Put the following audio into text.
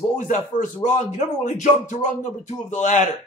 What was that first rung? You never want to jump to rung number 2 of the ladder.